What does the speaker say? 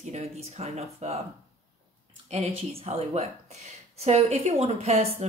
You know, these kind of energies, how they work. So if you want a personal